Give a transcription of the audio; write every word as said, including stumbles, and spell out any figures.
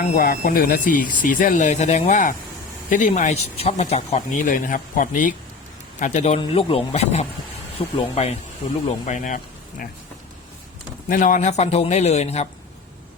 งกว่าคนอื่นนะสี่สี่เส้นเลย แสดงว่า HDMI ช็อตมาจากพอร์ตนี้เลยนะครับ พอร์ตนี้ อาจจะโดนลูกหลงไปครับ ลูกหลงไปโดนลูกหลงไปนะครับนะ แน่นอนครับฟันธงได้เลยนะครับ